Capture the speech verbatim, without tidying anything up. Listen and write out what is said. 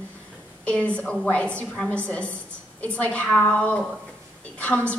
Is a white supremacist. It's like how it comes.